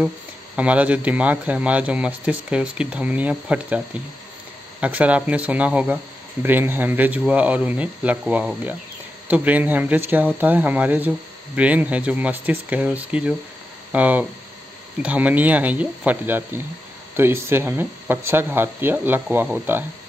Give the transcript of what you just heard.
हमारा जो दिमाग है, हमारा जो मस्तिष्क है, उसकी धमनियाँ फट जाती हैं। अक्सर आपने सुना होगा ब्रेन हैमरेज हुआ और उन्हें लकवा हो गया। तो ब्रेन हैमरेज क्या होता है? हमारे जो ब्रेन है, जो मस्तिष्क है, उसकी जो धमनियाँ हैं ये फट जाती हैं, तो इससे हमें पक्षाघात या लकवा होता है।